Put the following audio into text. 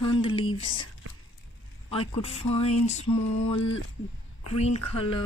Turn the leaves, I could find small green color.